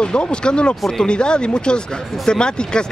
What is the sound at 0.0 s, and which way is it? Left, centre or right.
Speech, left.